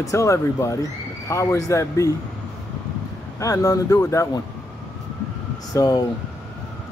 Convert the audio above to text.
Tell everybody, the powers that be, I had nothing to do with that one. So.